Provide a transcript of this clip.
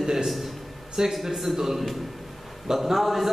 Interest, 6% only. But now.